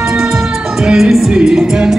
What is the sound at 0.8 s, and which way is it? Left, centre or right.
Music, centre.